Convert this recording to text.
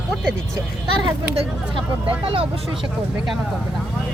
করতে দিচ্ছে, তার হাজব্যান্ড সাপোর্ট দেয়, তাহলে অবশ্যই সে করবে, কেন করবে না?